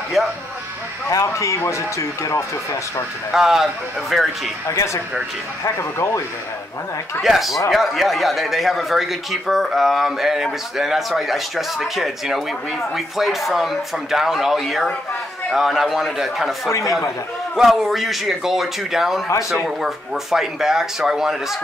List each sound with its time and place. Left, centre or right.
0.2 s a man's voice: centre
1.1 s speech: left
3.3 s a man's voice: centre
4.6 s speech: left
7.2 s a man's voice: centre